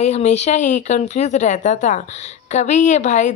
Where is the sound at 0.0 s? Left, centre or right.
Left.